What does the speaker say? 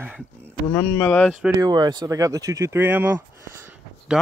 Remember my last video where I said I got the 223 ammo?